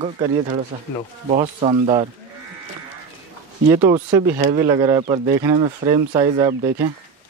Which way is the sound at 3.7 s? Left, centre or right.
Centre.